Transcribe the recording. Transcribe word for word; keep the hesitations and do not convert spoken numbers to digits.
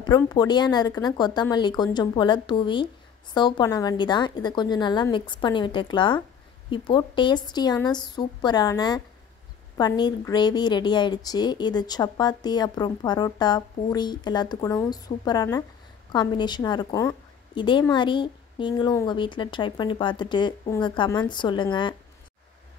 அப்புறம் பொடியாக நறுக்குன கொத்தமல்லி கொஞ்சம் போல் தூவி சர்வ் பண்ண வேண்டிதான். இதை கொஞ்சம் நல்லா மிக்ஸ் பண்ணி விட்டுக்கலாம். இப்போது டேஸ்டியான சூப்பரான பன்னீர் கிரேவி ரெடி ஆயிடுச்சு. இது சப்பாத்தி அப்புறம் பரோட்டா, பூரி எல்லாத்துக்கூடவும் சூப்பரான காம்பினேஷனாக இருக்கும். இதே மாதிரி நீங்களும் உங்கள் வீட்டில் ட்ரை பண்ணி பார்த்துட்டு உங்கள் கமெண்ட்ஸ் சொல்லுங்கள்.